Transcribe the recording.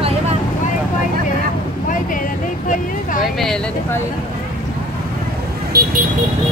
Quay về là đi phi. Quay về lên phi.